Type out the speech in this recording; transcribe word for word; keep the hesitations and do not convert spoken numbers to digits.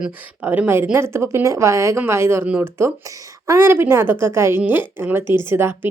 അപ്പോൾ അവർ മരുന്നെടുത്തപ്പോൾ പിന്നെ വേഗം വായി തുറന്നു കൊടുത്തു. അങ്ങനെ പിന്നെ അതൊക്കെ കഴിഞ്ഞ് ഞങ്ങൾ തിരിച്ചതാ.